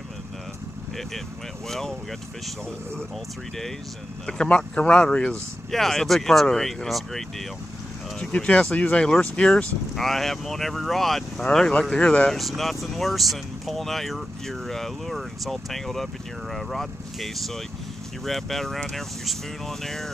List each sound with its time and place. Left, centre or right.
1.7 s speech: centre
4.3 s speech: centre
5.7 s speech: centre
8.2 s speech: centre
11.8 s speech: centre
12.4 s speech: centre